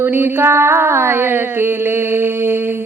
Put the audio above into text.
काय केले.